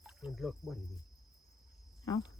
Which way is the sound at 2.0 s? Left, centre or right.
Centre.